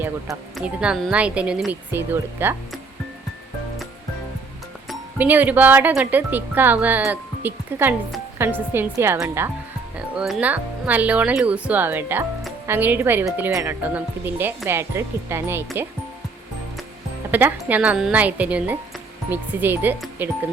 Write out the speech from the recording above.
കേട്ടോ. ഇത് നന്നായി തന്നെ ഒന്ന് മിക്സ് ചെയ്ത് കൊടുക്കുക. പിന്നെ ഒരുപാട് അങ്ങോട്ട് തിക്ക് കൺസിസ്റ്റൻസി ആവണ്ട, എന്നാൽ നല്ലോണം ലൂസും ആവണ്ട. അങ്ങനെ ഒരു പരുവത്തിൽ വേണം കേട്ടോ നമുക്കിതിന്റെ ബാറ്റർ കിട്ടാനായിട്ട്. അപ്പോൾ ഇതാ ഞാൻ നന്നായി തന്നെ ഒന്ന് മിക്സ് ചെയ്ത് എടുക്കുന്നു.